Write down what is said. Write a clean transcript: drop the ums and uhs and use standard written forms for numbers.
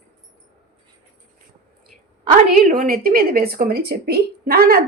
ఆ నీళ్లు నెత్తి మీద వేసుకోమని చెప్పి నానా.